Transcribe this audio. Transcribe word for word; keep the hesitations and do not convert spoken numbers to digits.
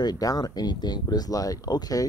It down or anything, but it's like, okay.